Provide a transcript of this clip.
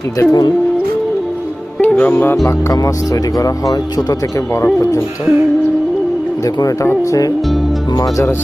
দেখুন কিভাবে আমরা লাক্কা মাছ তৈরি করা হয় ছোট থেকে বড় পর্যন্ত। দেখুন, এটা হচ্ছে মাঝারি।